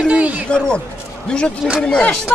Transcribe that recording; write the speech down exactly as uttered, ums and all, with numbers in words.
Видишь, народ, неужели ты не понимаешь?